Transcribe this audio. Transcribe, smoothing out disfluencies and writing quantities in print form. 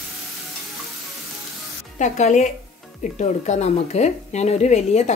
തക്കാളി ഇട്ട് കൊടുക്കാം നമുക്ക്. ഞാനൊരു വലിയ